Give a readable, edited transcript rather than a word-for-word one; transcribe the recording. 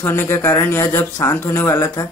होने के कारण यह जब शांत होने वाला था।